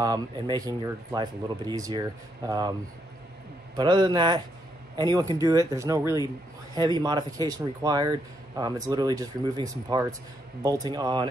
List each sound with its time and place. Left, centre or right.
0.0 s a man's voice: centre
3.7 s a man's voice: centre